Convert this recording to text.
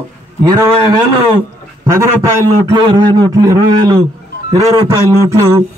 20,000 10 రూపాయల నోట్లు, 20 నోట్లు, 20,000 20 రూపాయల నోట్లు.